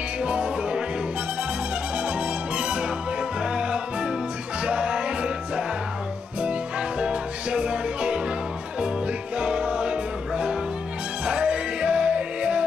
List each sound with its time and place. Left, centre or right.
0.2 s music: right
2.0 s music: right
7.0 s music: right
9.4 s music: right